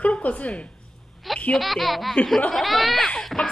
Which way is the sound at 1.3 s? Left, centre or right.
Centre.